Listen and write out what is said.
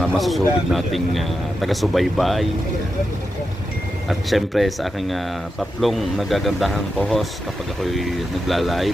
Masusugid nating taga-subaybay. At syempre sa aking tatlong nagagandahang co-host kapag ako'y nagla-live.